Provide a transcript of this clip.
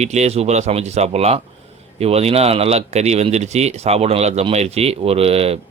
வீட்டிலேயே சூப்பராக சமைச்சு சாப்பிட்லாம். இப்போ பார்த்திங்கன்னா நல்லா கறி வெந்துடுச்சு, சாப்பாடு நல்லா தம்மாயிருச்சு. ஒரு